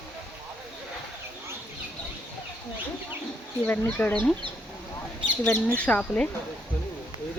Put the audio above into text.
ఇవన్నీ కూడాని, ఇవన్నీ షాపులే.